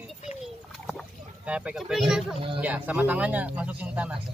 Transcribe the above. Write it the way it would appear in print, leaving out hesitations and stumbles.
Saya pegang pensil. Ya, sama tangannya masukin ke tanah.